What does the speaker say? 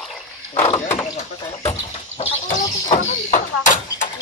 Ya, nggak apa-apa sayang. Aku kalau ke belakang bisa nggak?